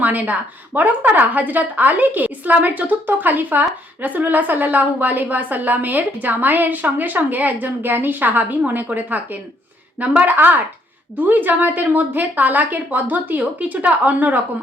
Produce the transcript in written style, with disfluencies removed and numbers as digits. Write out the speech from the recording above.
মানে না, বরং তারা হযরত আলীকে ইসলামের চতুর্থ খালিফা রাসূলুল্লাহ সাল্লাল্লাহু আলাইহি ওয়াসাল্লামের জামাইয়ের সঙ্গে সঙ্গে একজন জ্ঞানী সাহাবী মনে করে থাকেন। নাম্বার 8, দুই জামায়াতের মধ্যে তালাকের পদ্ধতিও কিছুটা অন্যরকম।